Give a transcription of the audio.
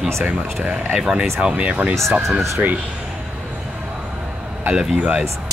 You so much to everyone who's helped me, everyone who's stopped on the street. I love you guys.